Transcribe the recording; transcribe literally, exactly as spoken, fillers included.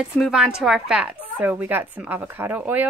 Let's move on to our fats. So we got some avocado oil.